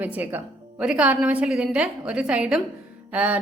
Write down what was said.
വെച്ചേക്കാം. ഒരു കാരണവശാൽ ഇതിന്റെ ഒരു സൈഡും.